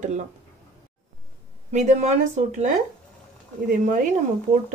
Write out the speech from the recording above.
மிதமான சூட்டில் இதே மாதிரி நம்ம போட்டு.